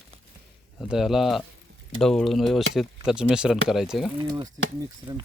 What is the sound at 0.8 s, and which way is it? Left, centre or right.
Speech, centre.